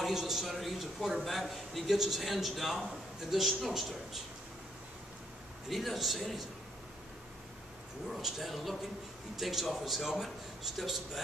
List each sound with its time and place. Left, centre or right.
0.0 s a man's voice: centre
5.7 s a man's voice: centre
8.1 s a man's voice: centre